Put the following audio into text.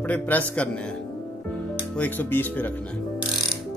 कपड़े प्रेस करने हैं तो 120 पे रखना है।